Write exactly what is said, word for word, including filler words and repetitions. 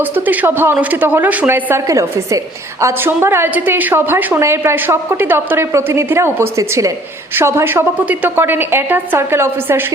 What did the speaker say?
প্রস্তুতি সভা অনুষ্ঠিত হল সোনাই সার্কেল অফিসে। আজ সোমবার আয়োজিত এই সভায় সোনাইয়ের প্রায় সবকটি দপ্তরের প্রতিনিধিরা উপস্থিত ছিলেন। সভায় সভাপতিত্ব করেন attach circle officer.